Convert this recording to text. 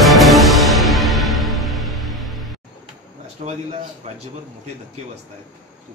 राष्ट्रवादीला राज्यभर मोठे धक्के बसत आहेत.